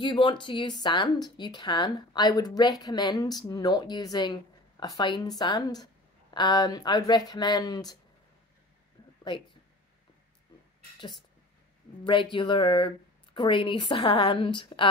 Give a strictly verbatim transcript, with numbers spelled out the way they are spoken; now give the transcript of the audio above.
You want to use sand, you can. I would recommend not using a fine sand. Um, I would recommend like just regular grainy sand.